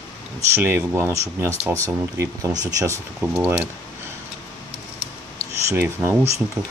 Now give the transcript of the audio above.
Шлейф, главное, чтобы не остался внутри, потому что часто такое бывает. Шлейф наушников.